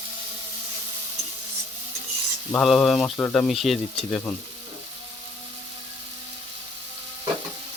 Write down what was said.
ভালোভাবে মশলাটা মিশিয়ে দিচ্ছি দেখুন।